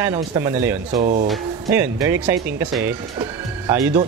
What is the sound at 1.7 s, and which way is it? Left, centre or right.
Speech, centre.